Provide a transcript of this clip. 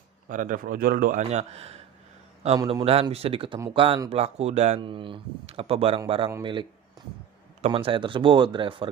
Para driver ojol doanya mudah-mudahan bisa diketemukan pelaku dan apa barang-barang milik teman saya tersebut, driver.